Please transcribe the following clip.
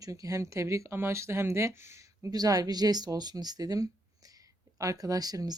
Çünkü hem tebrik amaçlı hem de güzel bir jest olsun istedim arkadaşlarımıza.